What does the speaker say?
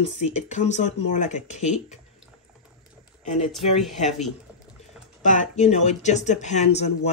See, it comes out more like a cake and it's very heavy. But, you know, it just depends on what.